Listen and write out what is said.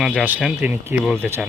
মাঝে আসলেন, তিনি কি বলতে চান?